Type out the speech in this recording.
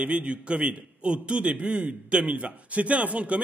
Du Covid, au tout début 2020. C'était un fonds de commerce.